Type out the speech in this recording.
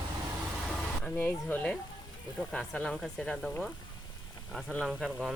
আমি এই ঝোলে দুটো কাঁচা লঙ্কা চেরা দেবো, কাঁচা লঙ্কার গন্ধ।